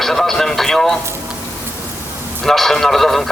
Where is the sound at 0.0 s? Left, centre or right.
Centre.